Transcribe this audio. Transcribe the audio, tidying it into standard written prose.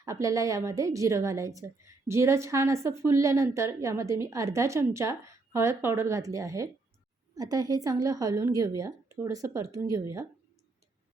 आपल्याला यामध्ये जिरं घालायचं. जिरं छान असं फुलल्यानंतर यामध्ये मी अर्धा चमचा हळद पावडर घातली आहे. आता हे चांगलं हलवून घेऊया, थोडंसं परतून घेऊया.